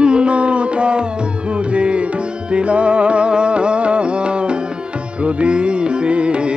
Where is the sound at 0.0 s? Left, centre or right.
Right.